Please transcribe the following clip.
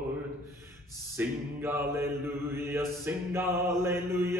Sing hallelujah, sing hallelujah.